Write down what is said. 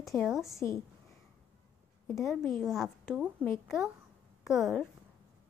Here see, इधर भी you have to make a curve.